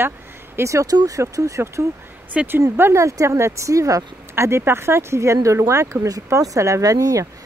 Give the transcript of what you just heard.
Et surtout, surtout, surtout, c'est une bonne alternative à des parfums qui viennent de loin, comme je pense à la vanille.